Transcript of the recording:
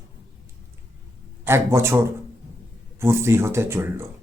এক বছর পূর্তি হতে চলল।